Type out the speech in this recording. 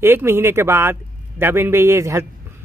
एक महीने के बाद जब इनमें ये हेल्थ।